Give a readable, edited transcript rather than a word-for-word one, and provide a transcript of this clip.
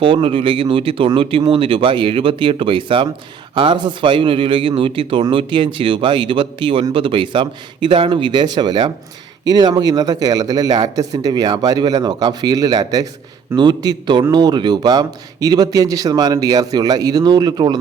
4-ന് ഒരു കിലോയ്ക്ക് 193 രൂപ 78 പൈസ. RSS 5-ന് ഒരു കിലോയ്ക്ക് 195 രൂപ 29 പൈസ. ഇതാണ് വിദേശ വില. ഇനി നമുക്ക് ഇന്നത്തെ കേരളത്തിലെ ലാറ്റക്സിന്റെ വ്യാപാരി വില നോക്കാം. ഫീൽഡ് ലാറ്റക്സ് 190 രൂപ. 25% DRC ഉള്ള 200 ലിറ്റർ.